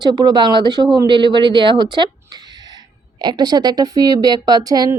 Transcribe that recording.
পুরো বাংলাদেশে home delivery দেওয়া হচ্ছে। একটার সাথে একটা ফ্রি ব্যাগ পাচ্ছেন।